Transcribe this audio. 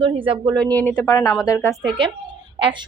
হিজাবগুলো নিয়ে নিতে পারেন আমাদের কাছ থেকে। 100।